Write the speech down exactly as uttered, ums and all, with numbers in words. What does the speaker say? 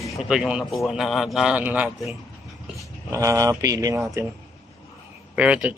Ito yung nakuha na, na ano natin, na pili natin. Pero ito.